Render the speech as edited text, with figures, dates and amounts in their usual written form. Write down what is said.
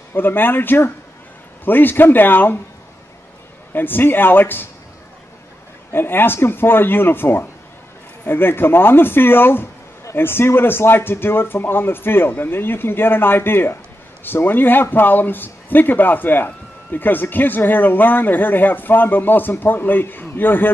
Or the manager, please come down and see Alex and ask him for a uniform. And then come on the field and see what it's like to do it from on the field. And then you can get an idea. So when you have problems, think about that. Because the kids are here to learn, they're here to have fun, but most importantly, you're here.